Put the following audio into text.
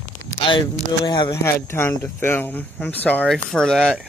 I really haven't had time to film. I'm sorry for that.